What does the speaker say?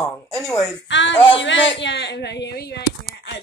Anyways, I'll be right, yeah, right here, right, yeah.